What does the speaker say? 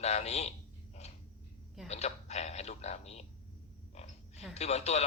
นามนี้ เหมือนกับแผ่ให้รูปนามนี้ คือเหมือนตัว